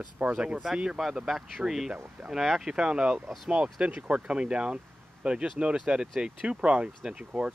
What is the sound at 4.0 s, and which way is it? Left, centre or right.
Speech, right.